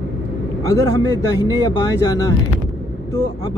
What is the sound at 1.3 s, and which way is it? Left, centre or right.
Speech, centre.